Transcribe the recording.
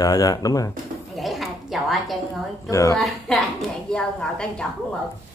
Dạ, đúng rồi. Vậy hai chọ chân ngồi chú này vô ngồi cái chỗ một.